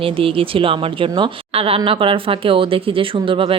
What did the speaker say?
দিয়ে গিয়েছিল আমার জন্য। আর রান্না করার ফাঁকে ও দেখি যে সুন্দরভাবে।